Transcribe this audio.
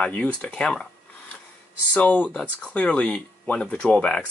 Use the camera. So that's clearly one of the drawbacks.